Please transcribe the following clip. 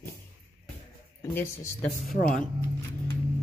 This is the front.